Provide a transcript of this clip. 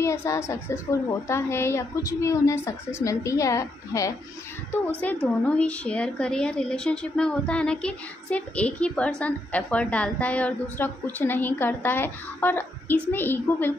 ऐसा सक्सेसफुल होता है या कुछ भी उन्हें सक्सेस मिलती है तो उसे दोनों ही शेयर करें। या रिलेशनशिप में होता है ना कि सिर्फ एक ही पर्सन एफर्ट डालता है और दूसरा कुछ नहीं करता है, और इसमें ईगो।